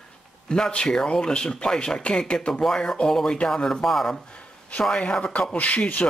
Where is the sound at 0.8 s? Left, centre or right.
Left; by 4.2 s centre.